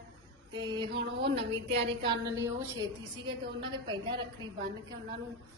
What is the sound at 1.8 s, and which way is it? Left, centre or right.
A woman's voice, centre.